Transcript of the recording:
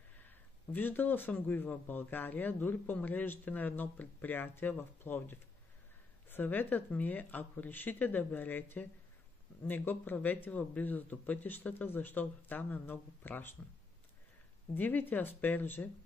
Виждала съм го и в България, дори по мрежите на едно предприятие в Пловдив. Съветът ми е, ако решите да берете, не го правете в близост до пътищата, защото там е много прашно. Дивите аспержи.